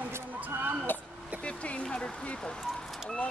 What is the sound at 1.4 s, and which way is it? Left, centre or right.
Speech, left.